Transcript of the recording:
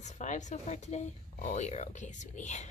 It's 5 so far today. Oh, you're okay, sweetie.